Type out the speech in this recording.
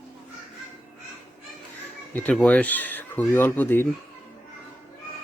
এটার বয়স খুবই অল্প দিন।